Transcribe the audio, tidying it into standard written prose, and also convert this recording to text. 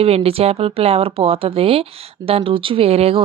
వెండి చేపల ఫ్లేవర్ పోతుంది, దాని రుచి వేరేగా.